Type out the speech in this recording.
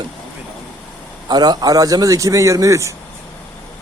Aracımız 2023.